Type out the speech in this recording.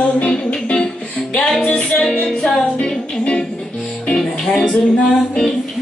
Got to set the tone in the hands of none.